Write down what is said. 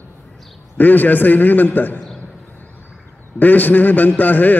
देश ऐसा ही नहीं बनता है, देश नहीं बनता है।